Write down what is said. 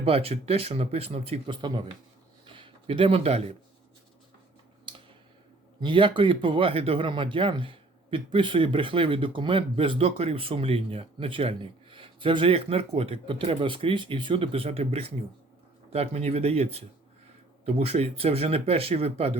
Бачить те, що написано в цій постанові. Підемо далі. Ніякої поваги до громадян, підписує брехливий документ без докорів сумління. Начальник. Це вже як наркотик, потреба скрізь і всюди писати брехню. Так мені видається. Тому що це вже не перший випадок.